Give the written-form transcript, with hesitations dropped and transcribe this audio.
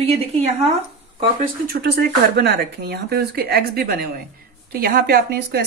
तो ये देखिए यहाँ कॉकरोच ने छोटा सा एक घर बना रखे हैं, यहाँ पे उसके एग्स भी बने हुए हैं। तो यहाँ पे आपने इसको।